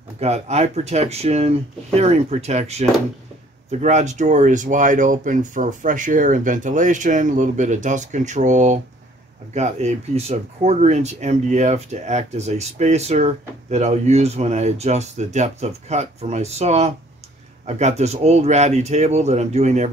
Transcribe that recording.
I've got eye protection, hearing protection. The garage door is wide open for fresh air and ventilation, a little bit of dust control. I've got a piece of 1/4 inch MDF to act as a spacer that I'll use when I adjust the depth of cut for my saw. I've got this old ratty table that I'm doing